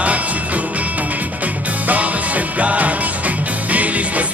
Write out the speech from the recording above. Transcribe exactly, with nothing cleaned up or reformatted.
Ci w dół, to się w garść, biliśmy.